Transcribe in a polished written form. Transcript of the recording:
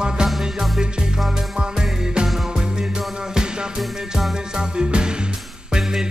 That me have to drink a lemonade, and when me done a heat, I feel me chalice I fi blaze. When me